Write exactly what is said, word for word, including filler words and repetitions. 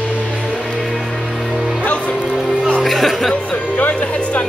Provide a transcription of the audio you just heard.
Elton! Elton, go into headstand.